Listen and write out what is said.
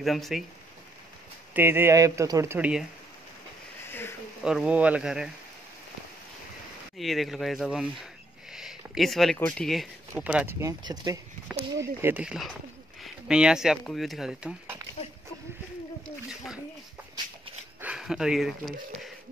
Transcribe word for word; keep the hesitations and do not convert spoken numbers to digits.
एकदम सही तेज है, अब तो थोड़ी थोड़ी है। और वो वाला घर है, ये देख लो गाइस। अब हम इस वाली कोठी के ऊपर आ चुके हैं छत पे। ये देख लो, मैं यहाँ से आपको व्यू दिखा देता हूँ। और ये देख लो।